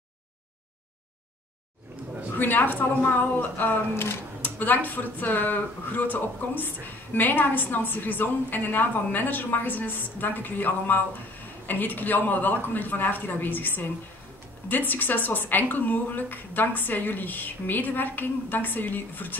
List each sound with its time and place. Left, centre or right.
2.3 s speech: left
3.9 s speech: left
4.4 s speech: left